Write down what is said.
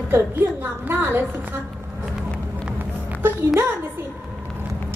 เกิดเรื่องงามหน้าแล้วสิคะ ก็อีเนิ่นนะสิ